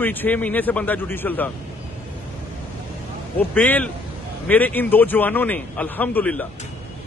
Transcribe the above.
हुई, 6 महीने से बंदा जुडिशल था। वो बेल मेरे इन दो जवानों ने अल्हम्दुलिल्लाह।